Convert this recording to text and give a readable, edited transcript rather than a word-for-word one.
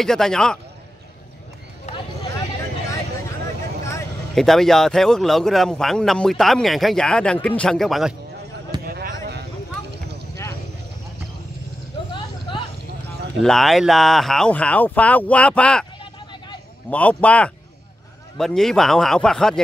Cho Tài nhỏ. Hiện tại bây giờ theo ước lượng của Lâm khoảng 58.000 khán giả đang kính sân các bạn ơi. Lại là Hảo Hảo phá quá phá. 1-3. Bên Nhí và Hảo Hảo phát hết nha.